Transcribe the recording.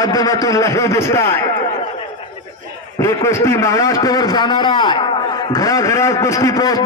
माध्यमातून लहे दिसताय. हे कुस्ती महाराष्ट्रावर जाणार आहे, घराघरात कुस्ती पोहोच.